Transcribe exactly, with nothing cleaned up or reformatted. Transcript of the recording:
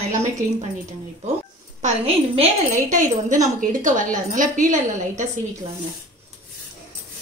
எல்லாமே க்ளீன் பண்ணிட்டேங்க. இப்போ பாருங்க, இது மேலே லைட்டாக இது வந்து நமக்கு எடுக்க வரல, அதனால பீலரில் லைட்டாக சீவிக்கலாங்க.